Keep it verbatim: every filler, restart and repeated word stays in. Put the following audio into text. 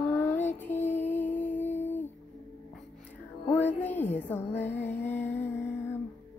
Mighty, worthy is the Lamb.